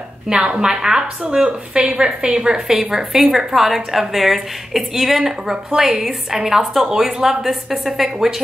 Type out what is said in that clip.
Now, my absolute favorite, favorite, favorite, favorite product of theirs, it's even replaced. I mean, I'll still always love this specific witch